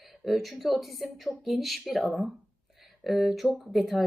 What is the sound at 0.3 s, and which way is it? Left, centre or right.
Speech, centre.